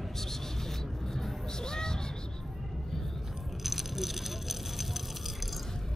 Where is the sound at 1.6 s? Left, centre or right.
Left.